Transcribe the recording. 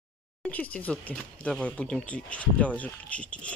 Чистить зубки. Давай будем чистить. Давай зубки чистить.